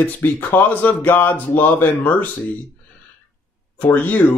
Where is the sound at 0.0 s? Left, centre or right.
Left.